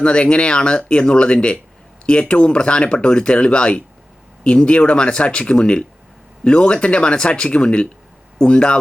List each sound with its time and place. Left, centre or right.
0.0 s speech: centre